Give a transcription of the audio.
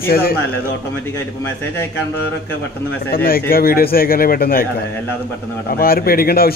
നല്ലത് ഓട്ടോമാറ്റിക് ആയിട്ട് ഇപ്പൊ മെസ്സേജ് അയക്കാണ്ടവരൊക്കെ പെട്ടെന്ന് മെസ്സേജ് അയക്കുക, വീഡിയോസ് അയക്കാല്ലേ പെട്ടെന്ന് അയക്കാം. എല്ലാതും പെട്ടെന്ന്. അപ്പൊ ആരും പേടിക്കേണ്ട ആവശ്യം.